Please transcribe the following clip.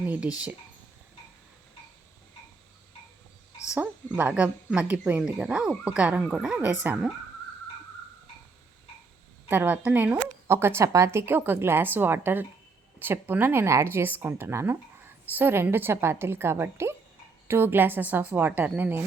ఈ dish. So బాగా మగ్గిపోయింది కదా, ఉప్పు కారం కూడా వేసాము. తర్వాత నేను ఒక చపాతీకి ఒక గ్లాస్ వాటర్ చెప్పున నేను యాడ్ చేసుకుంటున్నాను. సో 2 చపాతీలు కాబట్టి 2 గ్లాసెస్ ఆఫ్ వాటర్ని నేను.